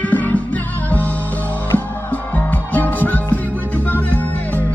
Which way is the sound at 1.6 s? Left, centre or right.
Left.